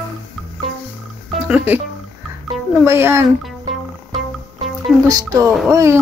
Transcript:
Ano ba yan? Ang gusto. Uy,